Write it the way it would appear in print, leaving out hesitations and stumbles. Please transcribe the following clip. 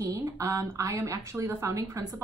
I am actually the founding principal.